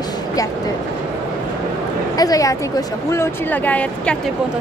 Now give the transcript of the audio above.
2. Ez a játékos a hulló csillagáért 2 pontot.